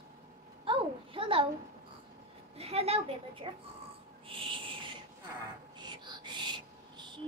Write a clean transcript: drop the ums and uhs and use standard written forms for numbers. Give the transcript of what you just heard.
Oh, hello. Hello, villager. Shh. Shh.